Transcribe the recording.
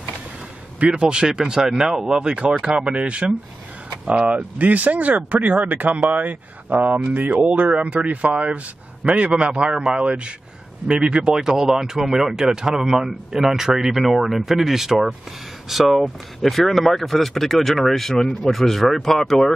Beautiful shape inside and out, lovely color combination. These things are pretty hard to come by. The older M35s, many of them have higher mileage. Maybe people like to hold on to them. We don't get a ton of them in on trade, even though we're an Infiniti store. So if you're in the market for this particular generation, which was very popular,